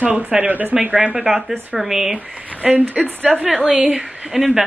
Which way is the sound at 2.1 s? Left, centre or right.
Right.